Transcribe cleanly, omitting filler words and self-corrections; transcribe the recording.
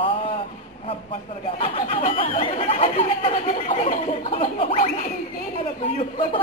Hampas talaga ako. Ang bigat naman din ako. Alam mo yun.